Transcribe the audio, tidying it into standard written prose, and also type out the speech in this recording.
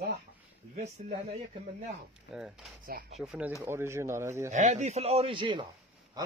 صح، ال veste اللي هنايا كملناهم. إيه. صح. شوفنا هذه في ال original هذه. هذه في ال original.